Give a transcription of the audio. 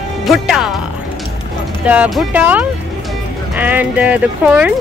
Bhutta. The bhutta and the corn.